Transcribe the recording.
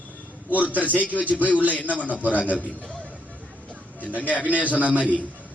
ஒருத்தர் சேர்க்க வச்சு போய் உள்ள என்ன பண்ண போறாங்க அப்படின்னு. என் தங்கை அபிநய சொன்ன மாதிரி.